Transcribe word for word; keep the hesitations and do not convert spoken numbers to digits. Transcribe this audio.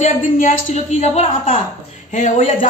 একদিন নিয়ে আসছিল কি যাবো আতা, হ্যাঁ ওই।